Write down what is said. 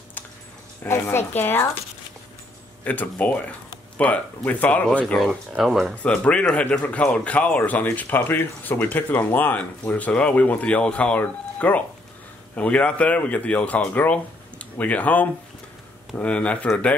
And, It's a girl? It's a boy. But we thought it was a girl. Named Elmer. The breeder had different colored collars on each puppy, so we picked it online. We said, oh, we want the yellow collared girl. And we get out there, we get the yellow collared girl. We get home, and after a day